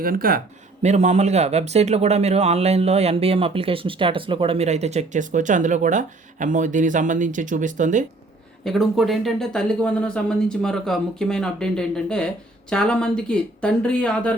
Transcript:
కనుక మీరు మామూలుగా వెబ్సైట్లో కూడా మీరు ఆన్లైన్లో NBM application స్టేటస్లో కూడా మీరు అయితే చెక్ చేసుకోవచ్చు. అందులో కూడా దీనికి సంబంధించి చూపిస్తుంది. ఇక్కడ ఇంకోటి ఏంటంటే తల్లికి వందనం సంబంధించి మరొక ముఖ్యమైన అప్డేట్ ఏంటంటే చాలామందికి తండ్రి ఆధార్